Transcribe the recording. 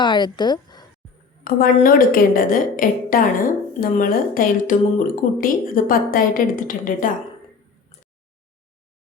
താഴത്ത് വണ്ണം എടുക്കേണ്ടത് 8 ആണ്. നമ്മൾ തയ്യൽ തുമ്പും കൂടി കൂട്ടി അത് 10 എടുത്തിട്ടുണ്ട് കേട്ടോ.